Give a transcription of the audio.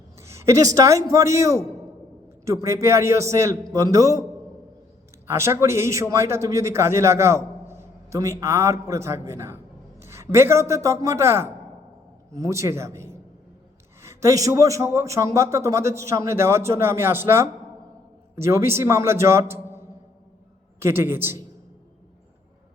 It is time for you to prepare yourself. বন্ধু, আশা করি এই সময়টা তুমি যদি কাজে লাগাও, তুমি আর পড়ে থাকবে না, বেকারত্বের তকমাটা মুছে যাবে। তাই শুভ সংবাদটা তোমাদের সামনে দেওয়ার জন্য আমি আসলাম যে ওবিসি মামলা জট কেটে গেছে।